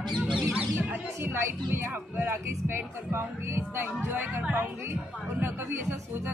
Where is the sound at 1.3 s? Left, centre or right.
Right.